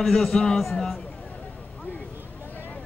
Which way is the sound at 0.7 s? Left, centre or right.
Centre.